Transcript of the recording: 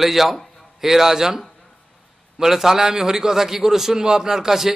যাও হে রাজন। বলে তাহলে আমি হরিকথা কি করে শুনবো আপনার কাছে?